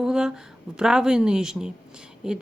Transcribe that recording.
Угла в правий нижній. І